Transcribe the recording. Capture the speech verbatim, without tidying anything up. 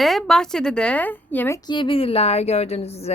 Bahçede de yemek yiyebilirler gördüğünüz üzere.